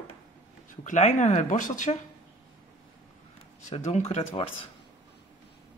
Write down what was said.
Dus hoe kleiner het borsteltje, zo donker het wordt.